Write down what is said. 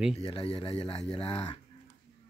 Iyalah, iyalah, iyalah, iyalah.